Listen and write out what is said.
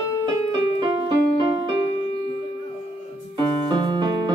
(no speech)